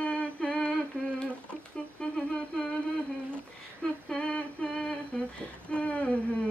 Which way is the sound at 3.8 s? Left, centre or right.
Left.